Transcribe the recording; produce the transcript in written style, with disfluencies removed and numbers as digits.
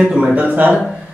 तो metals are.